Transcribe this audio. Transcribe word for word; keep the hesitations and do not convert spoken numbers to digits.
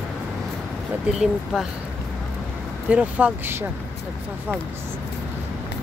Madilim pa. Pero fog siya. Nagfa-fogs.